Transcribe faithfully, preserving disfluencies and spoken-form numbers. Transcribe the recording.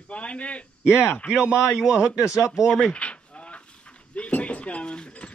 Find it? Yeah, if you don't mind, you wanna hook this up for me? Uh, D P's coming.